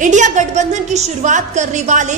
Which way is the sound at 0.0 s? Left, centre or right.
Right.